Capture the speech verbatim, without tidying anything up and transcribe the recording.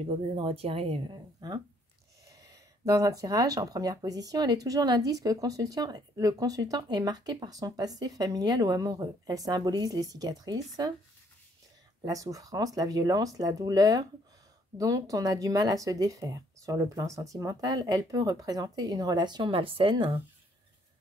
Pas besoin de retirer, euh, hein. Dans un tirage, en première position, elle est toujours l'indice que le consultant, le consultant est marqué par son passé familial ou amoureux. Elle symbolise les cicatrices, la souffrance, la violence, la douleur dont on a du mal à se défaire. Sur le plan sentimental, elle peut représenter une relation malsaine.